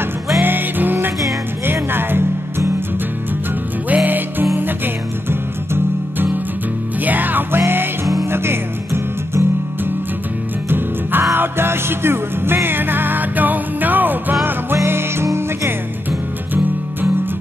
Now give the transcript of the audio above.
Waiting again, day and night. Waiting again. Yeah, I'm waiting again. How does she do it? Man, I don't know, but I'm waiting again.